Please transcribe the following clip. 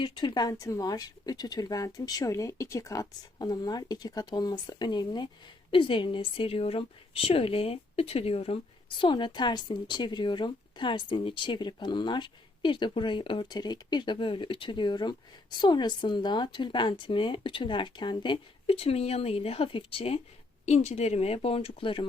Bir tülbentim var. Ütü tülbentim şöyle iki kat hanımlar, iki kat olması önemli. Üzerine seriyorum. Şöyle ütülüyorum. Sonra tersini çeviriyorum. Tersini çevirip hanımlar bir de burayı örterek bir de böyle ütülüyorum. Sonrasında tülbentimi ütülerken de ütümün yanı ile hafifçe incilerime, boncuklarıma